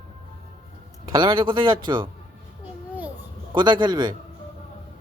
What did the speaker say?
খেলা মাঠে কোথায় যাচ্ছ? কোথায় খেলবে?